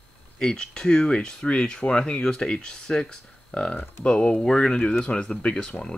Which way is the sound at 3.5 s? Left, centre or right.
Left.